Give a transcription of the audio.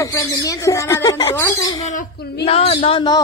Emprendimientos nada más de los negocios y no los culmina. No, no, no.